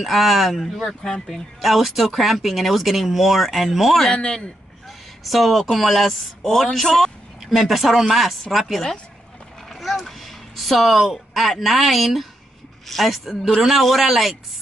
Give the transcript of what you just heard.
You were cramping. I was still cramping and it was getting more and more. Yeah, and then So, como a las 8 me empezaron más rápido. No. So, at 9, duré una hora like.